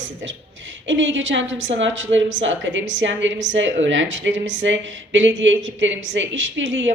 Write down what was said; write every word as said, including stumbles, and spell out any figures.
Emeği geçen tüm sanatçılarımıza, akademisyenlerimize, öğrencilerimize, belediye ekiplerimize, işbirliği.